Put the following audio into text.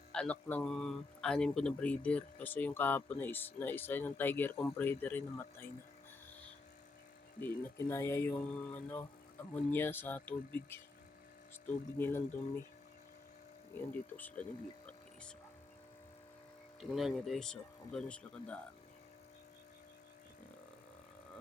Anak ng anim ko na breeder. Kasi yung kahapon na isa ng tiger kong breeder ay namatay na. Hindi na kinaya yung ano, ammonia sa tubig. Sa tubig nilang dumi. Ngayon dito sila nilipat, guys. Tingnan nyo guys, oh, kung gano'n sila kadami.